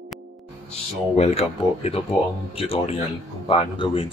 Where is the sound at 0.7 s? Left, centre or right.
Left.